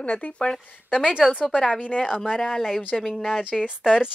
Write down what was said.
નથી, પણ તમે જલસો પર આવીને અમારા લાઈવ જેમિંગના જે સ્તર.